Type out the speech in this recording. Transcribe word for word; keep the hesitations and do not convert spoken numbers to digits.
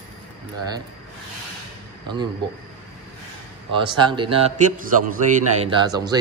Đấy, nó nguyên một bộ. Ờ, sang đến uh, tiếp dòng dây này là dòng dây.